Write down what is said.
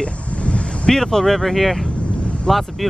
Beautiful river here. Lots of beautiful.